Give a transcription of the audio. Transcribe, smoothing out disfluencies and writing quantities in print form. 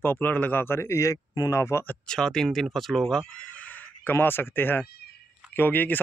Popular लगाकर ये मुनाफा अच्छा 3-3 फसलों का कमा सकते हैं, क्योंकि किसान।